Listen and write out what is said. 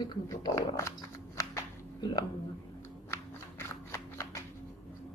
من تطورات في الأموال.